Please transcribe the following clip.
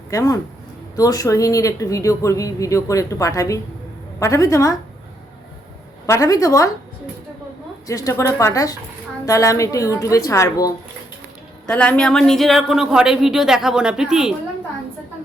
কেমন? তোর সোহিনীর একটু ভিডিও করবি, ভিডিও করে একটু পাঠাবি। পাঠাবি তো মা? পাঠাবি তো বল? চেষ্টা করে পাঠাস, তাহলে আমি একটু ইউটিউবে ছাড়বো। তাহলে আমি আমার নিজের আর কোনো ঘরে ভিডিও দেখাবো না প্রীতি। বললাম তো আনসারটা।